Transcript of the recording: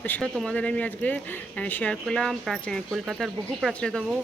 তো সেটা তোমাদের আমি আজকে শেয়ার করলাম কলকাতার বহু প্রাচীনতম।